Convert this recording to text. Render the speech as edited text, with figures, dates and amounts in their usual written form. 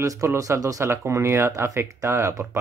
Por los saldos a la comunidad afectada por